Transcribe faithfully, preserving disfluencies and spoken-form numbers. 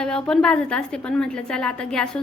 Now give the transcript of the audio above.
तव्यावर पण भाजत असते, पण म्हटलं चला आता गॅस.